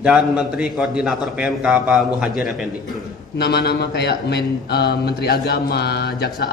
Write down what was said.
Dan Menteri Koordinator PMK Pak Muhadjir Effendy. Nama-nama kayak Menteri Agama, Jaksa.